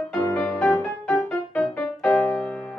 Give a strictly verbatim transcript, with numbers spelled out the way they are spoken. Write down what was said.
(no speech)